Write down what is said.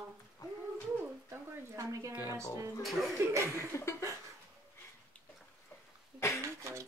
Woohoo, don't go to jail. Time to get Gamble. arrested. You can go.